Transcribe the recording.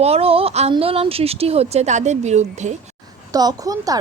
বড় আন্দোলন সৃষ্টি হচ্ছে তাদের বিরুদ্ধে, তখন তারা।